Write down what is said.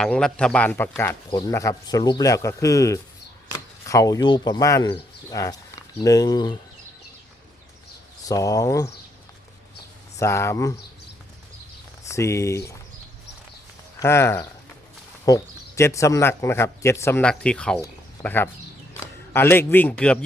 งรัฐบาลประกาศผลนะครับ สรุปแล้วก็คือ เขาอยู่ประมาณ หนึ่ง สอง สาม สี่ ห้า หกเจ็ดสำนักนะครับเจ็ดสำนักที่เขานะครับ เลขวิ่งเกือบ